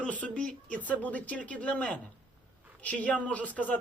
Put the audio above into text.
Собі, і це буде тільки для мене. Чи я можу сказати,